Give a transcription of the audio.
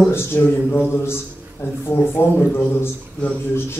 Australian brothers and four former brothers who abused